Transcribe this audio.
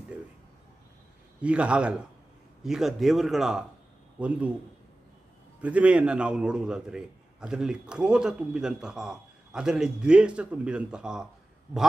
ಈಗ ಹಾಗಲ್ಲ. ಈಗ ದೇವರುಗಳ ಒಂದು ಪ್ರತಿಮೆಯನ್ನು ನಾವು ನೋಡುವುದಾದರೆ ಅದರಲ್ಲಿ ಕ್ರೋಧ ತುಂಬಿದಂತಹ, ಅದರಲ್ಲಿ ದ್ವೇಷ ತುಂಬಿದಂತಹ.